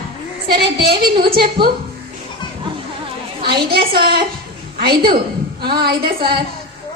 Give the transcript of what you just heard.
సరే దేవి, నువ్వు చెప్పు. ఐదే సార్. 5? ఐదే సార్.